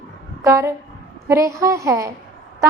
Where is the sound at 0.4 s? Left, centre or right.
Centre.